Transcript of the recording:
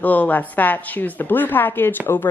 A little less fat, choose the blue package over